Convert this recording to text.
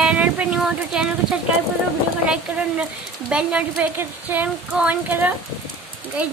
Channel पे नहीं हो तो चैनल को सब्सक्राइब करो, वीडियो को लाइक करो, बेल नोटिफिकेशन को ऑन करो। गाइस।